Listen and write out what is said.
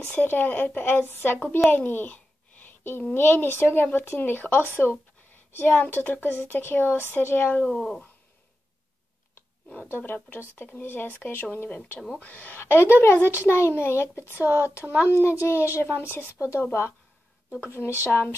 Serial LPS Zagubieni. I nie, nie ściągam od innych osób. Wzięłam to tylko z takiego serialu. No dobra, po prostu tak mi się skojarzyło, nie wiem czemu. Ale dobra, zaczynajmy. Jakby co, to mam nadzieję, że wam się spodoba. Długo wymyślałam.